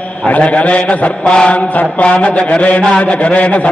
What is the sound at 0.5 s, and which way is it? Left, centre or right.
Mantra, left.